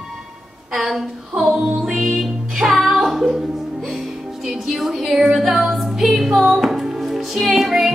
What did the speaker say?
And holy cow, did you hear those people cheering?